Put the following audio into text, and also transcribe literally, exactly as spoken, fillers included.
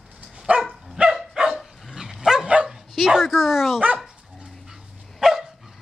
Hebrew girl.